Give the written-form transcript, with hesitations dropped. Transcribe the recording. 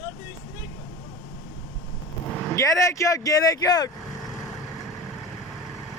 Gerek yok, gerek yok.